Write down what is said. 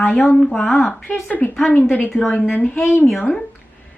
아연과 필수 비타민들이 들어있는 헤이뮨,